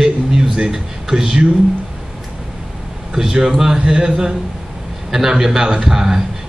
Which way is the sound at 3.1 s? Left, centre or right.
Centre.